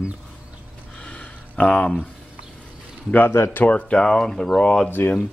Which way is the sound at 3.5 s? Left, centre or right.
Left.